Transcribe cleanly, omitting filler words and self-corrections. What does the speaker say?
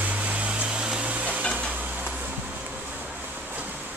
(no speech)